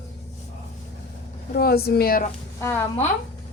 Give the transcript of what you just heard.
Розмір М.